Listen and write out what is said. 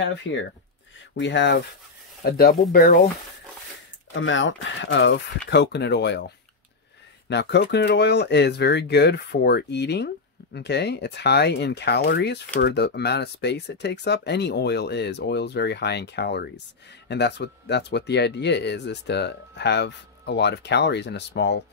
Have here, we have a double barrel amount of coconut oil. Now, coconut oil is very good for eating, okay? It's high in calories for the amount of space it takes up. Any oil is. Oil is very high in calories. And that's what the idea is, is to have a lot of calories in a small